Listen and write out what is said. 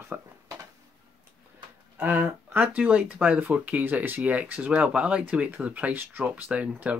Worth it. I do like to buy the 4Ks out of CeX as well, but I like to wait till the price drops down to a